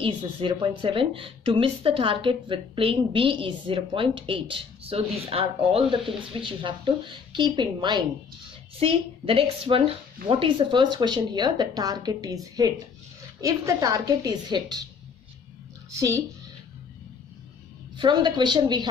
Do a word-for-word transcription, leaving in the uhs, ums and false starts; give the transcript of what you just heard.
is zero point seven. To miss the target with plane B is zero point eight. So these are all the things which you have to keep in mind. See the next one, what is the first question here? The target is hit. If the target is hit, see from the question we